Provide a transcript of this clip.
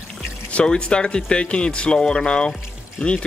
So it started taking it slower now. You need to